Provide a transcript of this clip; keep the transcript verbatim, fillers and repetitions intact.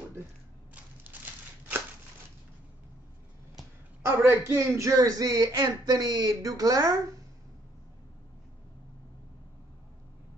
Upper Deck game jersey, Anthony Duclair.